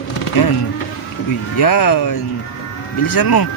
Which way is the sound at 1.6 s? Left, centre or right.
Left.